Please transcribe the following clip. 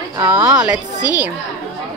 Oh, let's see.